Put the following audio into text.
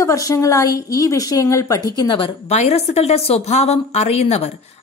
വർഷങ്ങളായി ഈ വിഷയങ്ങൾ പഠിക്കുന്നവർ, വൈറസുകളുടെ സ്വഭാവം അറിയുന്നവർ.